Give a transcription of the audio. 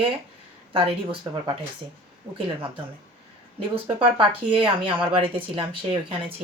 তার divorce paper পাঠাইছি উকিলের মাধ্যমে। ডিভোর্স পেপার পাঠিয়ে আমি আমার বাড়িতে ছিলাম, সে ওইখানে ছিল।